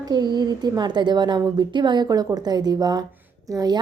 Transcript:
ಈ ರೀತಿ ಮಾಡ್ತಾ ಇದ್ದೇವಾ, ನಾವು ಬಿಟ್ಟಿ ಭಾಗ್ಯಗಳು ಕೊಡ್ತಾ ಇದ್ದೀವಾ?